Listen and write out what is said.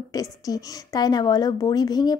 Tasty, তাই না বলো? বড়ি ভেঙে।